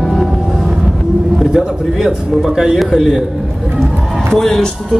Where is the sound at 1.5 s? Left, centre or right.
Centre.